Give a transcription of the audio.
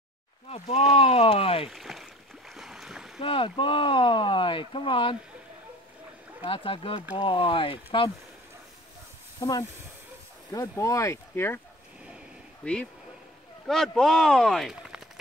Good boy. Good boy. Come on. That's a good boy. Come. Come on. Good boy. Here. Leave. Good boy.